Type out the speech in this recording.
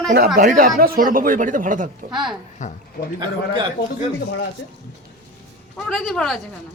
মানে বাড়িটা আপনার, সৌরভবাবু এই বাড়িতে ভাড়া থাকতো? হ্যাঁ। কতদিন থেকে ভাড়া আছে? অনেকদিন ভাড়া আছে এখানে।